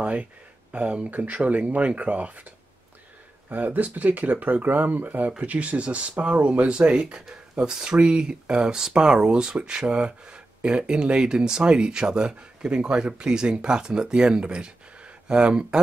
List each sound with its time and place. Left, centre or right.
0.0 s speech: right
3.4 s speech: right; by 15.8 s centre